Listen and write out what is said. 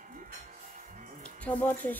접어주시고.